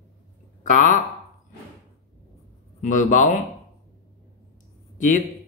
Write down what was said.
Có 14 chiếc.